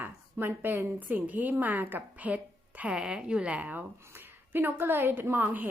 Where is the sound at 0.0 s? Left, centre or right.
Right.